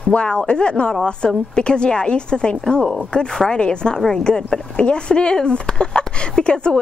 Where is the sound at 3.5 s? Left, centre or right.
Left.